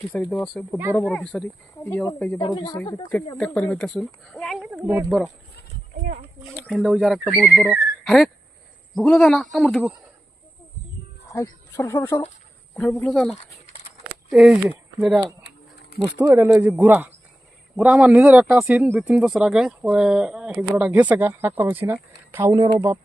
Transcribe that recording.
Fishery দেওয়া আছে, বহুত বড় বড় ফিশারি। এই যে একটা, এই যে বড় ফিশারি দেখ পারি হইতাছুন, বহুত বড়। এন্দা ওই যে আর একটা বহুত বড়। আরে বুকলো যায় না, কামড় দিব। হাই, সরো সরো সরো, ঘোড়ার বুকলো যায় না। এই যে যেটা বস্তু, এটা হলো এই যে ঘোড়া। ঘোড়া আমার নিজের একটা আছিন 2-3 বছর আগে, ওই সেই ঘোড়াটা গেছে গা, রাখ পারছি না, খাউনের অভাব।